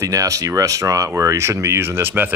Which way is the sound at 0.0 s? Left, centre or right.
Right.